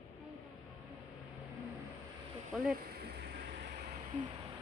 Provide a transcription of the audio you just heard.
Kukulit.